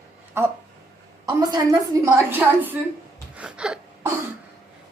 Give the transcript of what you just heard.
Ama sen nasıl bir mankensin?